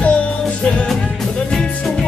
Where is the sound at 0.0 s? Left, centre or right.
Left.